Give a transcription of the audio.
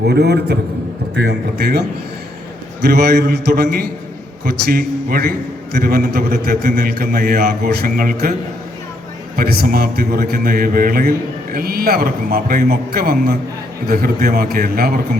ഓരോരുത്തർക്കും പ്രത്യേകം പ്രത്യേകം ഗുരുവായൂരിൽ തുടങ്ങി കൊച്ചി വഴി തിരുവനന്തപുരത്ത് എത്തി നിൽക്കുന്ന ഈ ആഘോഷങ്ങൾക്ക് പരിസമാപ്തി കുറിക്കുന്ന ഈ വേളയിൽ എല്ലാവർക്കും, അവിടെയുമൊക്കെ വന്ന് ഇത് ഹൃദ്യമാക്കിയ എല്ലാവർക്കും.